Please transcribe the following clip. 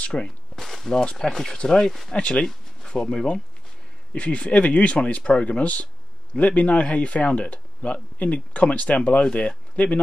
Screen. Last package for today. Actually, before I move on, if you've ever used one of these programmers, let me know how you found it. Like in the comments down below there, let me know.